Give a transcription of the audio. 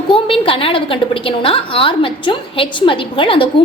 கூம்பின் கன அளவு கண்டுபிடிக்கணும்னா ஆர் மற்றும் ஹெச் மதிப்புகள் அந்த.